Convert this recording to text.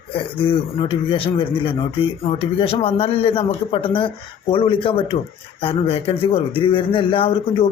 ഇത് നോട്ടിഫിക്കേഷൻ വരുന്നില്ല. നോട്ടിഫിക്കേഷൻ വന്നാലല്ലേ നമുക്ക് പെട്ടെന്ന് കോൾ വിളിക്കാൻ പറ്റുമോ? കാരണം വേക്കൻസി കുറവ്. ഇതിൽ വരുന്ന എല്ലാവർക്കും ജോബ്.